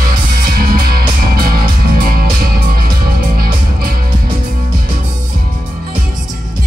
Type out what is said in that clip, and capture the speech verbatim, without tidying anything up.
(no speech)